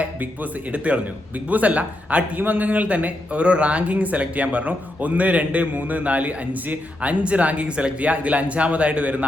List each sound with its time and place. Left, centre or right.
1.5 s a man's voice: right